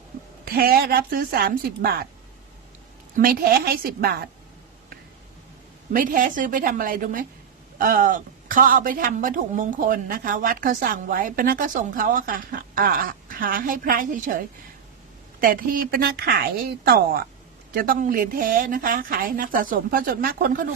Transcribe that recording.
แท้รับซื้อ30 บาท ไม่แท้ให้10 บาท ไม่แท้ซื้อไปทำอะไรรู้ไหม เขาเอาไปทำวัตถุมงคลนะคะ วัดเขาสั่งไว้ป้านาก็ส่งเขาอะค่ะหาให้พระเฉยๆ แต่ที่ป้านาขายต่อจะต้องเหรียญแท้นะคะ ขายให้นักสะสมเพราะส่วนมากคนเขาดู